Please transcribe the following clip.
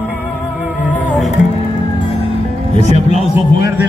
Ese aplauso fuerte.